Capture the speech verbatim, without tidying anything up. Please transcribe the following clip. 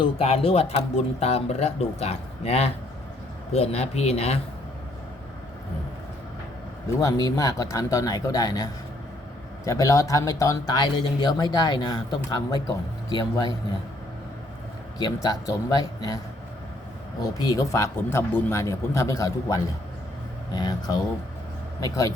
ดูกาลหรือว่าทำบุญตามฤดูกาลนะ เพื่อนนะพี่นะ หรือว่ามีมากก็ทำตอนไหนก็ได้นะ จะไปรอทำไปตอนตายเลยอย่างเดียวไม่ได้นะต้องทำไว้ก่อนเกียมไว้นะ เกียมสะสมไว้นะ โอ้พี่เขาฝากผมทำบุญมาเนี่ยผมทำให้เขาทุกวันเลย นะเขา ไม่ค่อย